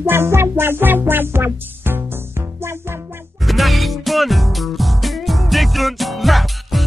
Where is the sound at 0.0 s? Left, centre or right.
Right.